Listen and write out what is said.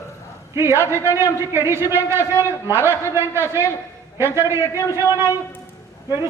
की या ठिकाणी आमची केडीसी बँक असेल, महाराष्ट्र बँक असेल, यांच्याकडे एटीएम सेवा नाही. केडीसी.